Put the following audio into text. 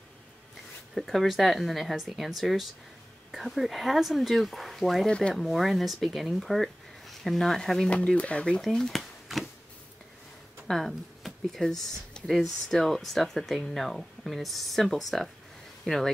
So it covers that, and then it has the answers. Cover has them do quite a bit more in this beginning part. I'm not having them do everything because it is still stuff that they know. I mean, it's simple stuff.